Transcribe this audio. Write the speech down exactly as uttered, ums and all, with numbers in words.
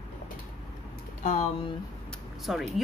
Um, sorry.